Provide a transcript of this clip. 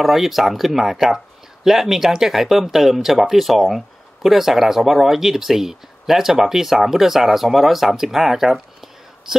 2523 ขึ้นมาครับและมีการแก้ไขเพิ่มเติมฉบับที่ 2 พุทธศักราช 2524 และฉบับที่ 3 พุทธศักราช 2535 ครับ